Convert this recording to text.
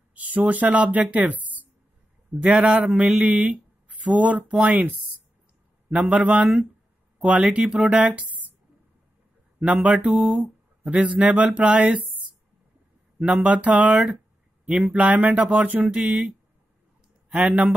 Social objectives. There are mainly 4 points. Number 1, quality products. Number 2, reasonable price. Number 3, employment opportunity. And number